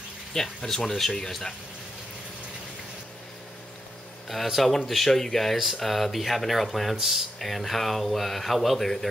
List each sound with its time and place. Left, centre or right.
0.3 s speech: centre
4.6 s speech: centre
7.0 s speech: centre
7.3 s speech: centre